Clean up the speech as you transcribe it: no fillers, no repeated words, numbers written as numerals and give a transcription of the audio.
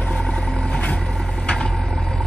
(no speech)